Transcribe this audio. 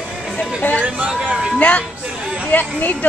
You're in Montgomery. No, yeah, need to.